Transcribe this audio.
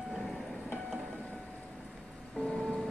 (no speech)